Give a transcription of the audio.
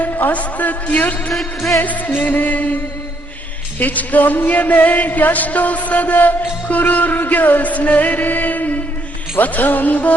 Astık yırtık resmini. Hiç gam yeme, yaş dolsa da kurur gözlerin. Vatan.